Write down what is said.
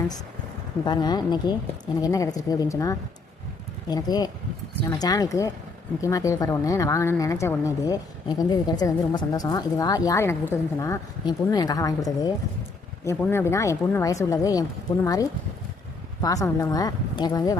Friends, பாருங்கள், இன்றைக்கி எனக்கு என்ன கிடச்சிருக்கு அப்படின்னு சொன்னால், எனக்கு நம்ம சேனலுக்கு முக்கியமாக தேவைப்படுற ஒன்று, நான் வாங்கணும்னு நினச்ச ஒன்று இது. எனக்கு வந்து இது கிடைச்சது வந்து ரொம்ப சந்தோஷம். இது யார் எனக்கு கொடுத்ததுன்னு சொன்னால், என் பொண்ணு எனக்காக வாங்கி கொடுத்தது. என் பொண்ணு அப்படின்னா என் பொண்ணு வயசு உள்ளது, என் பொண்ணு மாதிரி பாசம் உள்ளவங்க எனக்கு வந்து.